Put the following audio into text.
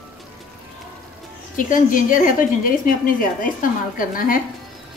Chicken ginger है तो ginger इसमें अपने ज़्यादा इस्तेमाल करना है।